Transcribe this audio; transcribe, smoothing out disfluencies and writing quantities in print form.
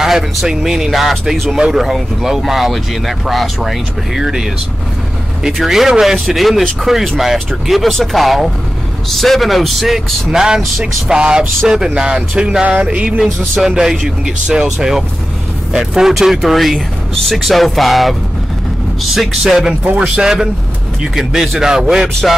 I haven't seen many nice diesel motorhomes with low mileage in that price range, but here it is. If you're interested in this Cruisemaster, give us a call, 706-965-7929. Evenings and Sundays, you can get sales help at 423-605-6747. You can visit our website.